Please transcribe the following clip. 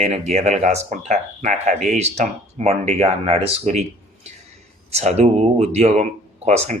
నేను గేదెలు కాసుకుంటా, నాకు అదే ఇష్టం మొండిగా అన్నాడు సూరి. చదువు ఉద్యోగం కోసం.